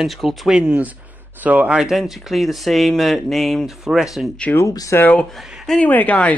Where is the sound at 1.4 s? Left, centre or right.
Right.